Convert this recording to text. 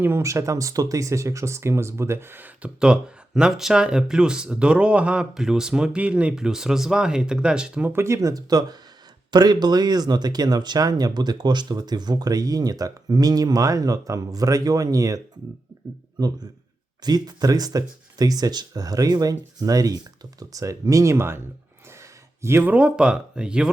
Мінімум ще там 100 тисяч, якщо з кимось буде. Тобто навчання, плюс дорога, плюс мобільний, плюс розваги і так далі, тому подібне. Тобто приблизно таке навчання буде коштувати в Україні так мінімально там в районі, ну, від 300 тисяч гривень на рік. Тобто це мінімально. Європа.